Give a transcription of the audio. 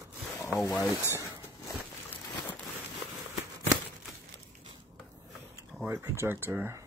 All white. White projector.